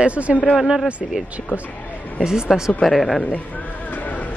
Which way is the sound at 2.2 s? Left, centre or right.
Centre.